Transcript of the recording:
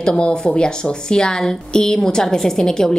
Tomofobia social y muchas veces tiene que obligar